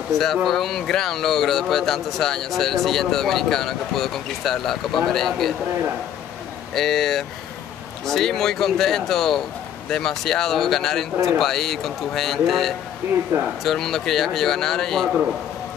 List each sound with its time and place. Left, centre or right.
0.2 s speech: centre
6.7 s speech: centre
13.0 s speech: right
13.7 s speech: centre